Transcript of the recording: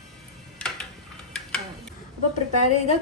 അപ്പോൾ പ്രിപ്പയർ ചെയ്ത